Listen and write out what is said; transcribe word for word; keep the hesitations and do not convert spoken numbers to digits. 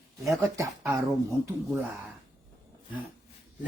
แล้วก็จับอารมณ์ของทุ่งกุลา ฮะ